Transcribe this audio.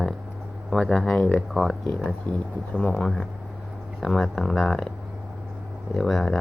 ว่าจะให้ record กี่นาทีกี่ชั่วโมงนะฮะ สามารถตั้งได้ ระยะเวลาได้